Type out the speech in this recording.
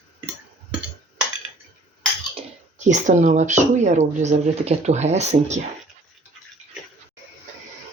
Тісто на лапшу я роблю завжди таке тугесеньке.